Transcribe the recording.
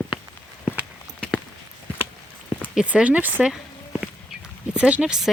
І це ж не все. І це ж не все.